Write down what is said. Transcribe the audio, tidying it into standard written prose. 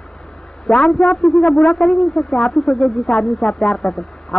प्यार से आप किसी का बुरा कर ही नहीं सकते। आप ही सोचिए, जिस आदमी से आप प्यार करते हैं, आप।